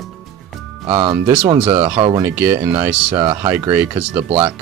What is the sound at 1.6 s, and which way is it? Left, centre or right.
Speech, centre.